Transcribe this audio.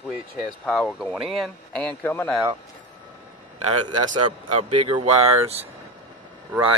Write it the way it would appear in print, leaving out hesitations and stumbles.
Switch has power going in and coming out. That's our bigger wires right.